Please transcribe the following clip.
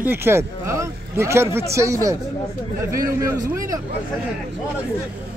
اللي كان في التسعينات. 2100 زوينة.